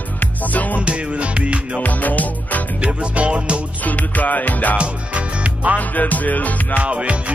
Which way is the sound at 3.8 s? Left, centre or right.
Left.